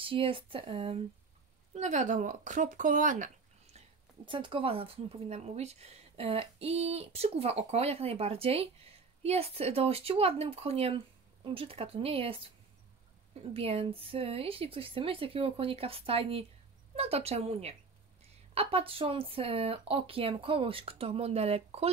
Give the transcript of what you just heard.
Jest, no wiadomo, kropkowana, centkowana w sumie powinnam mówić, i przykuwa oko jak najbardziej. Jest dość ładnym koniem, brzydka to nie jest, więc jeśli ktoś chce mieć takiego konika w stajni, no to czemu nie? A patrząc okiem kogoś, kto modele